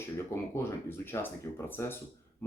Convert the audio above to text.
В якому кожен із учасників процесу.